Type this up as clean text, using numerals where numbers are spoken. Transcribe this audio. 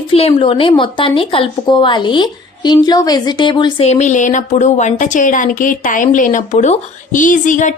ఫ్లేమ్లోనే మొత్తాన్ని కలుపుకోవాలి. ఇంట్లో వెజిటేబుల్స్ ఏమీ లేనప్పుడు, వంట చేయడానికి టైం లేనప్పుడు ఈజీగా.